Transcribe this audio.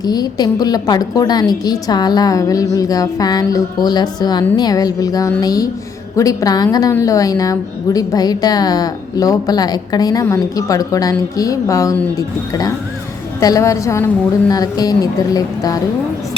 ఈ టెంపుల్లో పడుకోవడానికి చాలా అవైలబుల్గా ఫ్యాన్లు, కూలర్స్ అన్నీ అవైలబుల్గా ఉన్నాయి. గుడి ప్రాంగణంలో అయినా గుడి బయట లోపల ఎక్కడైనా మనకి పడుకోవడానికి బాగుంది. ఇక్కడ తెల్లవారుజామున 3:30కే నిద్ర లేపుతారు.